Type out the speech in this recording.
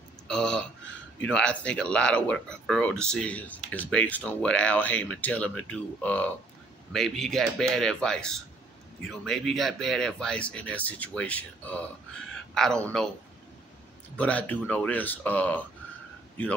You know, I think a lot of what Earl decisions is based on what Al Haymon tell him to do. Maybe he got bad advice. You know, maybe he got bad advice in that situation. I don't know. But I do know this. You know,